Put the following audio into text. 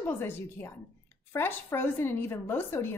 As you can. Fresh, frozen, and even low sodium.